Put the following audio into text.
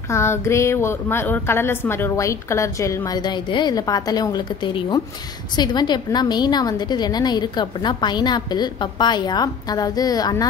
Grey ஒரு மாதிரி ஒரு கலர்லெஸ் மாதிரி ஒரு white colour gel மாதிரி தான் இது. இதில் பார்த்தாலே உங்களுக்கு தெரியும். ஸோ இது வந்துட்டு எப்படின்னா மெயினாக வந்துட்டு இதில் என்னென்ன இருக்குது அப்படின்னா பைனாப்பிள், பப்பாயா, அதாவது.